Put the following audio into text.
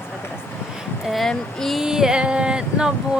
Teraz. I no było.